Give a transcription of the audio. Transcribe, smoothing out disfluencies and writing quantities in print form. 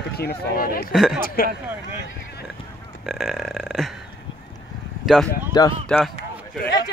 Burkina farted. Duff, duff, duff.